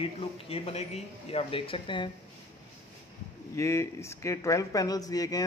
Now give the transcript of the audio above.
Look ये बनेगी, ये आप देख सकते हैं। ये इसके 12 पैनल्स दिए गए हैं।